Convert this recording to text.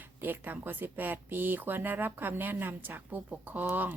เด็กต่ำกว่า 18 ปี ควรได้รับคำแนะนำจากผู้ปกครอง